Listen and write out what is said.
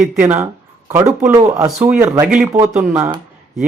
ఎత్తిన కడుపులో అసూయ రగిలిపోతున్న.